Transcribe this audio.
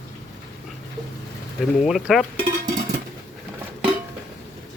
ใส่หมูนะครับ